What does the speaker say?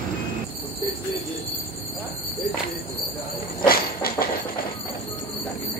(no speech)